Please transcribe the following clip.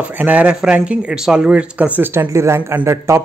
NIRF ranking, it's always consistently ranked under top.